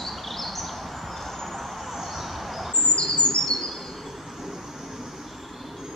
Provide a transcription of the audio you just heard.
(no speech)